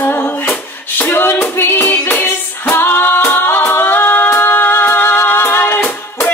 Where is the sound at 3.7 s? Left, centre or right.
Left.